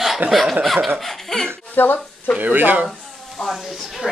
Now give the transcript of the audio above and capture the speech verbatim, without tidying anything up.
Philip took the Here we go. dogs on this trip.